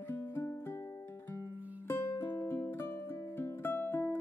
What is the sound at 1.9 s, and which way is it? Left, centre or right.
Music, left.